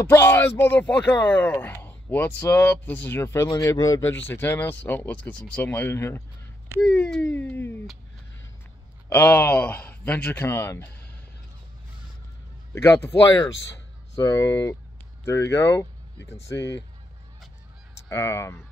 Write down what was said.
Surprise, motherfucker! What's up? This is your friendly neighborhood Avenger Satanist. Oh, let's get some sunlight in here. Whee! Oh, VentureCon. They got the flyers. So there you go. You can see.